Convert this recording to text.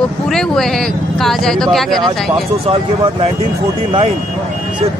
पूरे हुए हैं कहा जाए तो क्या कहना चाहेंगे? 500 साल के बाद 1949 से।